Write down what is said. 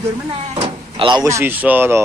Mundur meneh. Alah, wis iso to.